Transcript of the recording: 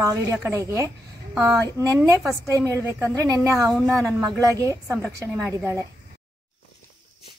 Video ಕಡೆಗೆ. ನಿನ್ನೆ first time ಹೇಳ್ಬೇಕಂದ್ರೆ ನಿನ್ನೆ ಹಾವನ್ನ ನನ್ನ ಮಗಳಿಗೆ ಸಂರಕ್ಷಣೆ ಮಾಡಿದ್ದಾಳೆ.